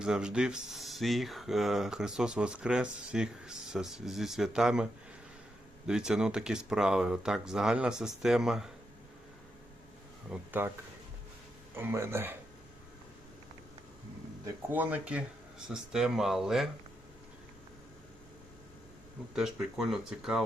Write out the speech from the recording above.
Завжди, всіх Христос Воскрес, всіх зі святами. Дивіться, ну такі справи. Отак загальна система. Отак у мене де коники система, але ну, теж прикольно, цікаво.